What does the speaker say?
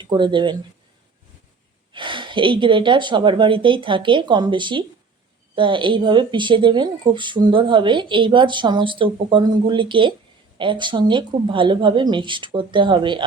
করে দেবেন। এই গ্রেটার সবার বাড়িতেই থাকে কম বেশি, তা এইভাবে পিষে দেবেন, খুব সুন্দর হবে। এইবার সমস্ত উপকরণগুলিকে একসঙ্গে খুব ভালোভাবে মিক্সড করতে হবে।